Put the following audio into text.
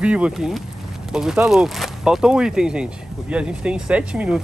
Vivo aqui, hein? O bagulho tá louco. Faltou um item, gente. E a gente tem 7 minutos.